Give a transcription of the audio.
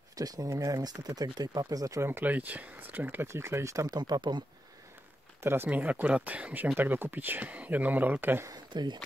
Wcześniej nie miałem niestety tej papy, zacząłem kleić i kleić tamtą papą. Teraz mi akurat musiałem tak dokupić jedną rolkę tej.